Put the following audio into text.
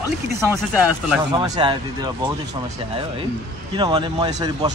अलिकति समस्या चाहिँ आयो जस्तो लाग्छ। समस्या आयो, त्यति बेला बहुतै समस्या आयो है। किनभने म यसरी बस।